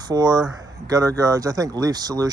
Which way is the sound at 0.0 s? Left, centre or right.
Centre.